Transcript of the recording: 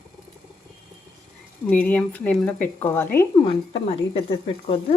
Medium ఫ్లేమ్లో పెట్టుకోవాలి. మంట మరీ పెద్దది పెట్టుకోవద్దు.